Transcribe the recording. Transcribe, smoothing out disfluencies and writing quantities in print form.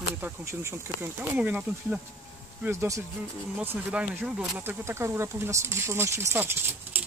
Nie taką 75, ale mówię, na tę chwilę tu jest dosyć mocne, wydajne źródło, dlatego taka rura powinna w zupełności wystarczyć.